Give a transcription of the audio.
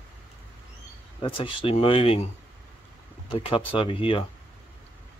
That's actually moving the cups over here.